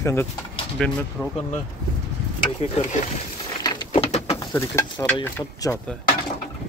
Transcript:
इसके अंदर बिन में थ्रो करना है एक एक करके, इस तरीके से सारा ये सब जाता है।